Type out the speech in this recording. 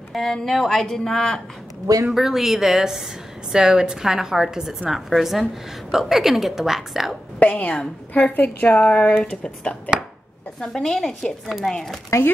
And no, I did not Wimberly this, so it's kind of hard because it's not frozen, but we're gonna get the wax out. Bam, perfect jar to put stuff in. Put some banana chips in there. I